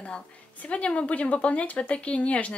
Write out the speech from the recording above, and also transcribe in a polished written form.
Сегодня мы будем выполнять вот такие нежные.